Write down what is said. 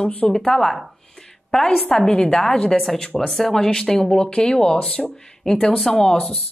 Subtalar. Para a estabilidade dessa articulação, a gente tem o bloqueio ósseo, então são ossos.